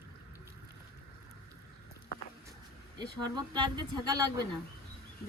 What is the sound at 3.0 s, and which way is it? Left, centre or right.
Speech, centre.